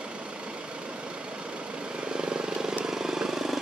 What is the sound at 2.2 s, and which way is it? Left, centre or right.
Vehicle, right.